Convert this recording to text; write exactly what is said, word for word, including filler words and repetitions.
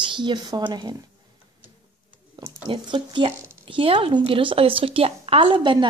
Hier vorne hin. So, jetzt drückt ihr hier, nun geht es, also jetzt drückt ihr alle Bänder.